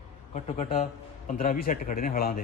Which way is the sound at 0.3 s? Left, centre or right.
Centre.